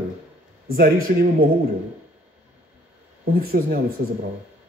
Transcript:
За рішеннями мого уряду. Вони все зняли, все забрали.